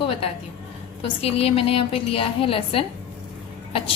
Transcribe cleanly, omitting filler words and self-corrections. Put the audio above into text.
बताती हूँ। तो उसके लिए मैंने यहाँ पे लिया है लहसुन। अच्छे।